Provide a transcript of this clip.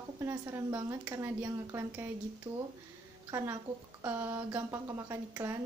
Aku penasaran banget karena dia ngeklaim kayak gitu, karena aku gampang kemakan iklan.